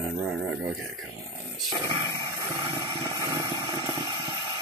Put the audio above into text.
Run, run. Okay, come on. Let's start.